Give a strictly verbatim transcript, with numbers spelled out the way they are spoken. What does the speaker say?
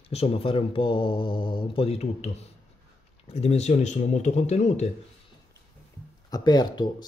Insomma, fare un po', un po' di tutto. Le dimensioni sono molto contenute, aperto.